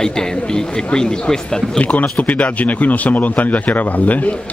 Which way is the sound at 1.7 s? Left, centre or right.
Left.